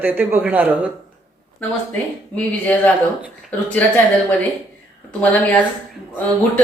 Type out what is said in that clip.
ते बघणार आहोत. नमस्ते, मी विजया जाधव, रुचिरा चॅनलमध्ये तुम्हाला मी आज घुट.